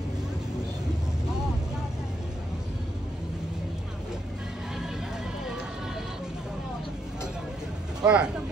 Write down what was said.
喂。